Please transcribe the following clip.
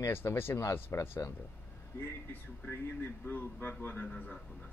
Место 18%. Перепись Украины был 2 года назад у нас.